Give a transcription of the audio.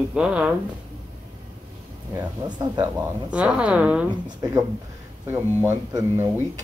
Yeah, that's not that long. That's like a month and a week.